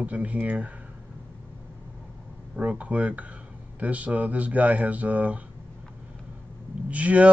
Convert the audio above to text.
Something here real quick. This guy has just.